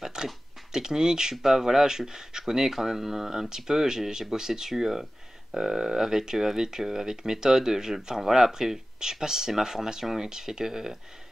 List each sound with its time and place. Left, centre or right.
0.0 s a sound: right
0.7 s speech: centre
1.3 s speech: centre
1.9 s speech: centre